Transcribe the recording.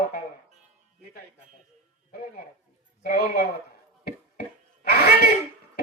होता. निताई श्रावण बाळ होता. आणि.